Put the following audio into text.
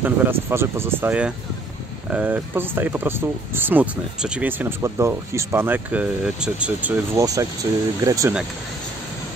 Ten wyraz twarzy pozostaje po prostu smutny, w przeciwieństwie na przykład do Hiszpanek, czy Włoszek, czy Greczynek.